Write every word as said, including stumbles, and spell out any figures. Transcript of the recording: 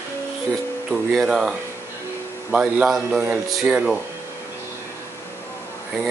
Si estuviera bailando en el cielo. En